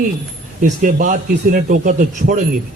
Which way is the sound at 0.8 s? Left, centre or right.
Right.